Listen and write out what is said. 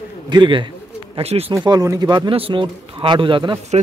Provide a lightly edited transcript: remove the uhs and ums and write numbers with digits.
गिर गए। Actually snowfall होने के बाद में ना स्नो हार्ड हो जाता है ना, फ्रेश।